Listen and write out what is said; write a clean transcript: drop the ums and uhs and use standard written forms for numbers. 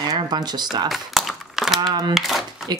There, a bunch of stuff. It